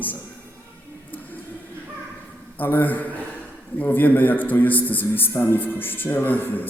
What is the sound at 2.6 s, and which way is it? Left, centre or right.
A man's voice, left.